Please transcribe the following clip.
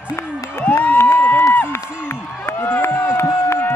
Now pulling ahead of OCC with the Red Eyes.